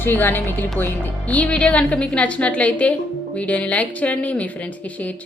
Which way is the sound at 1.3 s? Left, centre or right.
Left.